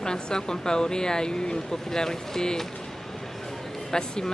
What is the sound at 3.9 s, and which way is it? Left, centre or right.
Speech, left.